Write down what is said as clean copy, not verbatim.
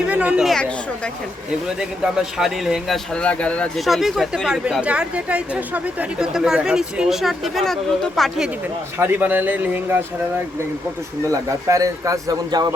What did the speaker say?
দিবেন অনলি 100। দেখেন, এগুলো দিয়ে কিন্তু আমরা শাড়ি, লেহেঙ্গা, সারারা, গারারা যেটা ইচ্ছা সবই করতে পারবেন, যার যেটা ইচ্ছা সবই তৈরি করতে পারবেন। স্ক্রিনশট দিবেন আর দ্রুত পাঠিয়ে দিবেন। শাড়ি বানালে লেহেঙ্গা, সারারা দেখেন কত সুন্দর লাগে। আর প্যারের কাজ যখন জামা।